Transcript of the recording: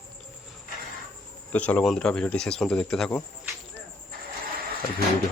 তো চলো বন্ধুরা, ভিডিওটি শেষ পর্যন্ত দেখতে থাকো। আর ভিডিওটি।